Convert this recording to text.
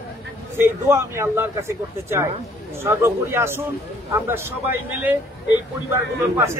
সেই দোয়া আমি আল্লাহর কাছে করতে চাই। সর্বোপরি আসুন আমরা সবাই মিলে এই পরিবারগুলোর পাশে।